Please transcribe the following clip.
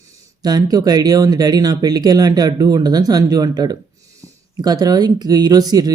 దానికి ఒక ఐడియా ఉంది డాడీ, నా పెళ్ళికి ఎలాంటి అడ్డు ఉండదని సంజు అంటాడు. ఇంకా తర్వాత ఇంక ఈరోజు.